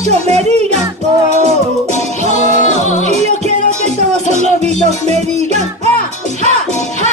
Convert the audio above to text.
Me digan oh, oh. Y yo quiero que todos los lobitos me digan ah, ja, ja.